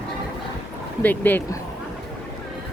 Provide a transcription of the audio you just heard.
เด็กๆ